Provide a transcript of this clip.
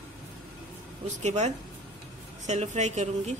उसके बाद सेलो फ्राई करूंगी।